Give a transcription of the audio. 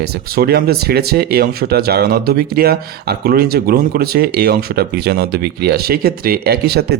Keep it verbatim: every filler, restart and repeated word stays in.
Sodium যে ছেড়েছে এই অংশটা জারণ অর্ধবিক্রিয়া, আর ক্লোরিন যে গ্রহণ করেছে এই অংশটা বিজারণ অর্ধবিক্রিয়া। সেই ক্ষেত্রে একই সাথে।